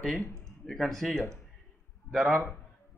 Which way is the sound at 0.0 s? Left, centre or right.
Centre.